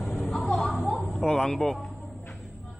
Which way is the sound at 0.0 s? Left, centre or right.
Centre.